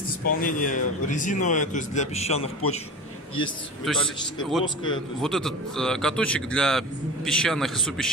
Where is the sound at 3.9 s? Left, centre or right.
Centre.